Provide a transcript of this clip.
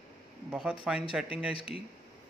बहुत fine setting है इसकी।